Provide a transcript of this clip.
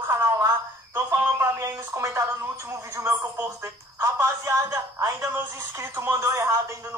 Canal lá. Estão falando pra mim aí nos comentários no último vídeo meu que eu postei. Rapaziada, ainda meus inscritos mandou errado ainda no